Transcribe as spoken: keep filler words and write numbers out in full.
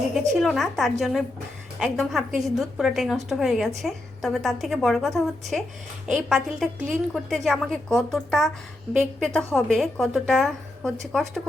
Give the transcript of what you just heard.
ঢেকে ছিল না, তার জন্য একদম হাফ কেজি দুধ পুরোটাই নষ্ট হয়ে গেছে। তবে তার থেকে বড় কথা হচ্ছে এই পাতিলটা ক্লিন করতে যে আমাকে কতটা বেগ পেতে হবে, কতটা হচ্ছে কষ্ট।